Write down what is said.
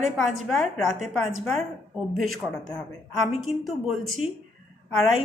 5 বার, রাতে 5 বার অভ্যেস করাতে হবে। আমি কিন্তু বলছি 2.5।